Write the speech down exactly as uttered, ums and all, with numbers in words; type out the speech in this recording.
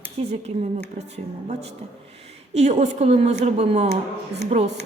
Ті, з якими ми працюємо, бачите? І ось коли ми зробимо зброс.